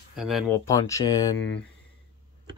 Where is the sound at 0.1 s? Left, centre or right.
Centre.